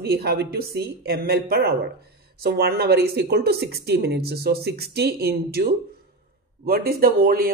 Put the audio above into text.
We have to see ml per hour. So 1 hour is equal to 60 minutes. So 60 into what is the volume?